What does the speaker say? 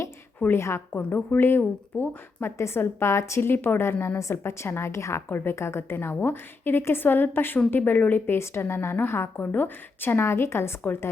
ಹುಳಿ ಹಾಕ್ಕೊಂಡು, ಹುಳಿ, ಉಪ್ಪು ಮತ್ತು ಸ್ವಲ್ಪ ಚಿಲ್ಲಿ ಪೌಡರ್ನ ಸ್ವಲ್ಪ ಚೆನ್ನಾಗಿ ಹಾಕ್ಕೊಳ್ಬೇಕಾಗತ್ತೆ ನಾವು. ಇದಕ್ಕೆ ಸ್ವಲ್ಪ ಶುಂಠಿ ಬೆಳ್ಳುಳ್ಳಿ ಪೇಸ್ಟನ್ನು ನಾನು ಹಾಕ್ಕೊಂಡು ಚೆನ್ನಾಗಿ ಕಲಿಸ್ಕೊಳ್ತಾ.